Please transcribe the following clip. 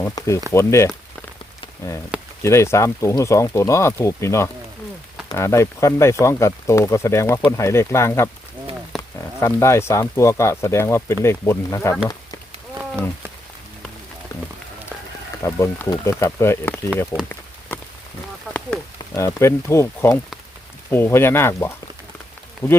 มันถือฝนเด้ จะได้สามตัวหรือสองตัวเนาะธูปนี่เนาะ ได้คันได้สองกับตัวก็แสดงว่าคนไห้เลขล่างครับ คันได้สามตัวก็แสดงว่าเป็นเลขบนนะครับเนาะ ถ้าเบิ่งธูปด้วยครับเพื่อ FC ครับผม เป็นธูปของปู่พญานาคบ่ อยู่